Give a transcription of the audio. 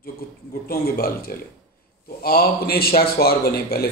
जो घुटनों के बल चले। तो आपने शहसवार बने पहले।